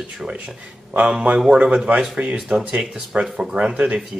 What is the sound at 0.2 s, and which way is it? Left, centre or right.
Speech, centre.